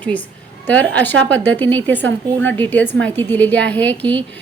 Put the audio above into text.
तर अशा पद्धतीने इथे संपूर्ण डिटेल्स माहिती दिलेली आहे की.